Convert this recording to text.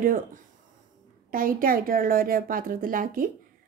ഒരു ടൈറ്റായിട്ടുള്ള ഒരു പാത്രത്തിലാക്കി.